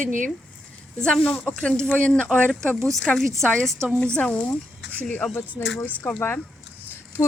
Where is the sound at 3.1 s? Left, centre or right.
Centre.